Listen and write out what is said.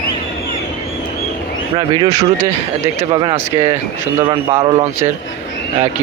আপনারা ভিডিওর শুরুতে দেখতে পাবেন আজকে সুন্দরবন 12 লঞ্চের কি।